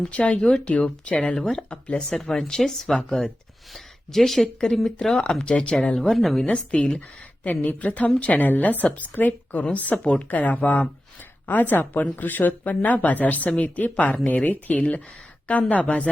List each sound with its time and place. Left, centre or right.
0.1 s a woman's voice: left
2.0 s speech: centre
6.0 s speech: centre
6.4 s speech: left
7.4 s a woman's voice: left
8.4 s speech: left
10.0 s a woman's voice: left
11.4 s a woman's voice: left
14.8 s a woman's voice: left